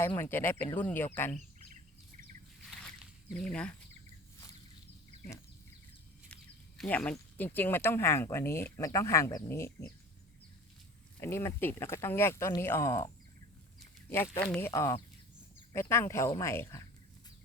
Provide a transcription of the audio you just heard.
มันจะได้เป็นรุ่นเดียวกัน นี่นะ เนี่ยมันจริง ๆ มันต้องห่างกว่านี้ มันต้องห่างแบบนี้นี่ อันนี้มันติดแล้วก็ต้องแยกต้นนี้ออก แยกต้นนี้ออก ไปตั้งแถวใหม่ค่ะ